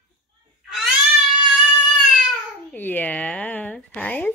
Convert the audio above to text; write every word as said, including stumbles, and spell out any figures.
Yes. Hi.